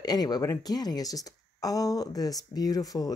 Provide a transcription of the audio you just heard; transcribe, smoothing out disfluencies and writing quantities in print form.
Anyway, what I'm getting is just all this beautiful